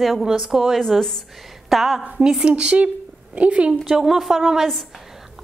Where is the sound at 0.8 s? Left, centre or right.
Centre.